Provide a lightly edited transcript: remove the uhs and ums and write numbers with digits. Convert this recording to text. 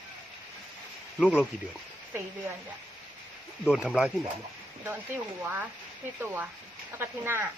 ลูกเรากี่เดือน 4 เดือนจ้ะ โดนทำร้ายที่ไหน โดนที่หัวที่ตัวแล้วก็ที่หน้า